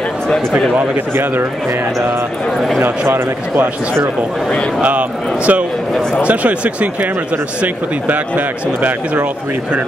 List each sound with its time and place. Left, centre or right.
0.9 s speech: right
4.8 s speech: right